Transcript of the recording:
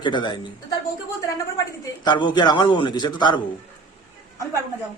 কেটে দেয়নি। তো তার বউকে বলতে রান্না করে পাঠিয়ে দিতে। তার বউ কি আর আমার বউ নাকি? সে তো তার বউ। আমি পারবো না, যাও।